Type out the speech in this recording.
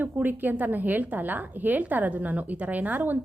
ಕೂಡಿಕೆ ಅಂತ ನಾನು ಹೇಳ್ತಾ ಇಲ್ಲ, ಹೇಳ್ತಾ ಇರೋದು ನಾನು ಈ ಥರ ಏನಾದ್ರು ಒಂದು.